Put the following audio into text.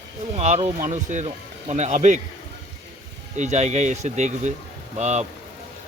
এবং আরও মানুষের মানে আবেগ এই জায়গায় এসে দেখবে বা।